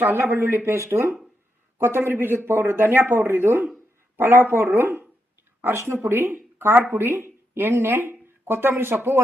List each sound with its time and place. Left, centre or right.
0.0 s speech: right
5.6 s a woman's voice: right